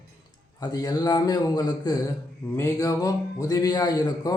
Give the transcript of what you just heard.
அது எல்லாமே உங்களுக்கு மிகவும் உதவியாக இருக்கும்.